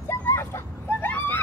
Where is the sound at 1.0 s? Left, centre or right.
Left.